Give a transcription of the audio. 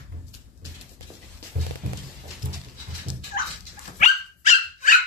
(no speech)